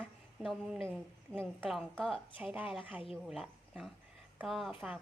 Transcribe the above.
นมหนึ่งกล่องก็ใช้ได้ละค่ะอยู่ละเนาะก็ฝาก